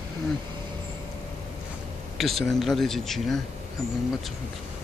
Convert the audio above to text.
Questa è l'entrata di Segina, eh? Vabbè, non posso fare.